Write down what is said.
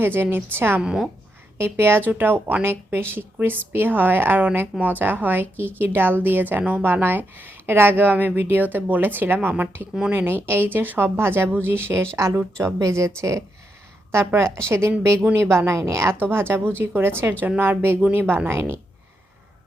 ভেজে নিচ্ছে আম্মু। এই পেঁয়াজুটাও অনেক বেশি ক্রিস্পি হয় আর অনেক মজা হয়। কি কি ডাল দিয়ে যেন বানায়, এর আগেও আমি ভিডিওতে বলেছিলাম, আমার ঠিক মনে নেই। এই যে সব ভাজাভুজি শেষ, আলুর চপ ভেজেছে, তারপর সেদিন বেগুনি বানায়নি, এত ভাজাভুজি করেছে এর জন্য আর বেগুনি বানায়নি।